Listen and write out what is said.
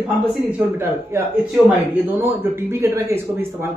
Rifampicin, इथियोमाइड, ये दोनों जो टीबी के ड्रग है इसको भी इस्तेमाल।